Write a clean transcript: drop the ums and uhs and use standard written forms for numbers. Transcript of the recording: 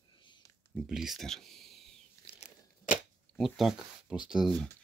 Блистер. Вот так. Просто.